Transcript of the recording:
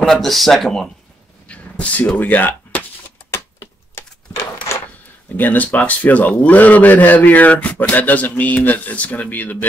Open up the second one. Let's see what we got. Again, this box feels a little bit heavier, but that doesn't mean that it's going to be the